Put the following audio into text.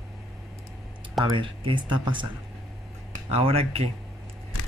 A ver, ¿qué está pasando? ¿Ahora qué?